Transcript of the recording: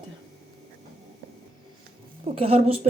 Поки гарбуз.